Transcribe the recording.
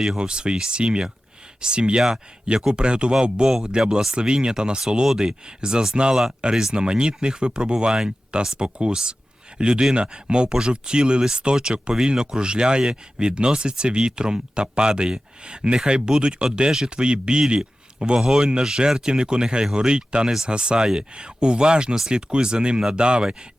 Його в своїх сім'ях. Сім'я, яку приготував Бог для благословіння та насолоди, зазнала різноманітних випробувань та спокус. Людина, мов пожовтілий листочок, повільно кружляє, відноситься вітром та падає. Нехай будуть одежі твої білі, вогонь на жертівнику нехай горить та не згасає. Уважно слідкуй за ним, Надаве.